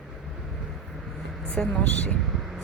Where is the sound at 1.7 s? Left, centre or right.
Left.